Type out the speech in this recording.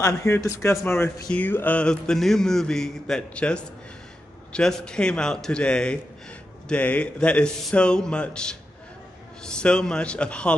I'm here to discuss my review of the new movie that just came out today. That is so much of